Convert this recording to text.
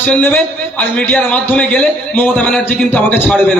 নেবে, আর মিডিয়ার মাধ্যমে গেলে মমতা ব্যানার্জি কিন্তু আমাকে ছাড়বে না।